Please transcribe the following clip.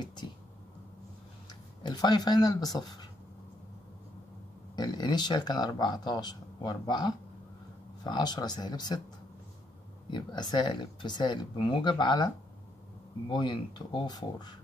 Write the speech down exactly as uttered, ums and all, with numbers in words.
T. ال phi final بصفر، ال initial كان أربعتاشر وأربعة في عشرة سالب ستة، يبقى سالب في سالب بموجب على point o four.